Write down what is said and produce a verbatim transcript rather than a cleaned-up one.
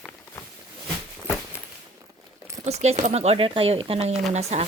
Tapos guys, pag mag-order kayo, itanong nyo muna sa